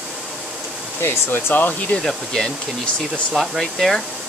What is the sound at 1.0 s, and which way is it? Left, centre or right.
Speech, left.